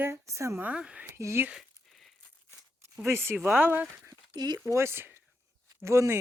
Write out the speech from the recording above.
Сама їх висівала, і ось вони.